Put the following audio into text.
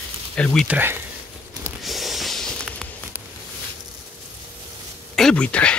El buitre. El buitre.